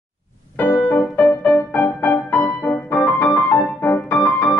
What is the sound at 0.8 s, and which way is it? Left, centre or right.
Music, left.